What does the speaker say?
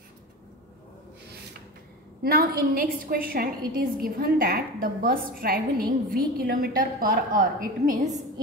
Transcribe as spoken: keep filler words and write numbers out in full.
Now in next question it is given that the bus traveling v kilometer per hour. It means.